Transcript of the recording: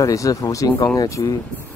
这里是福兴工业区。